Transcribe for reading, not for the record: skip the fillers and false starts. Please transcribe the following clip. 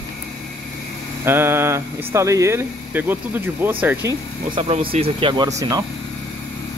Instalei ele, pegou tudo de boa, certinho. Vou mostrar pra vocês aqui agora o sinal.